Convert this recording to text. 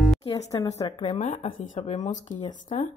Aquí ya está nuestra crema, así sabemos que ya está.